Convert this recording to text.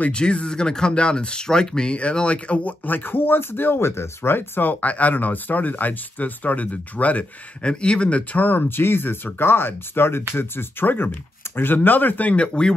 Jesus is going to come down and strike me. And I'm like, who wants to deal with this, right? So I don't know. I just started to dread it. And even the term Jesus or God started to just trigger me. There's another thing that we